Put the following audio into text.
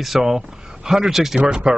So 160 horsepower.